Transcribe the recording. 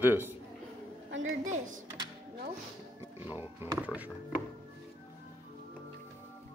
This? Under this. No? No, no pressure.